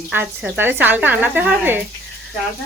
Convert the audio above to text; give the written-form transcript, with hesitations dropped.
আচ্ছা, তাহলে চালটা আনাতে হবে। চালটা।